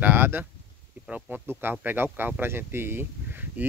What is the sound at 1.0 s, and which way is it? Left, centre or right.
Speech, right.